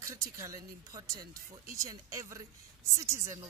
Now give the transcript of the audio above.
Critical and important for each and every citizen.